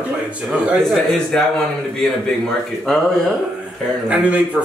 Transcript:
His dad wanted him to be in a big market. Oh, yeah? Apparently. Anything for